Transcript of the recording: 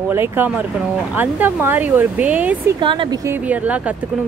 உழைக்காமல் இருக்கணும், அந்த மாதிரி ஒரு பேசிக்கான பிஹேவியர்லாம் கற்றுக்கணும்.